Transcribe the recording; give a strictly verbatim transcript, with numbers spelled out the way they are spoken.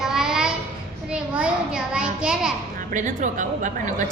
જવાય વયું જવાય ઘેરે. આપણે નથી રોકાવો બાપાને.